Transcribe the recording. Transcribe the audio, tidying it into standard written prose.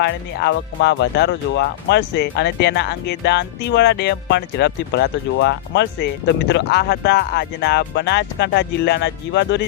પાણીની આવકમાં વધારો જોવા મળશે અને તેના અંગે દાંતીવાડા ડેમ પણ ઝડપથી ભરાતો જોવા મળશે. તો મિત્રો, આ હતા આજના બનાસકાંઠા જિલ્લાના જીવાદોરી.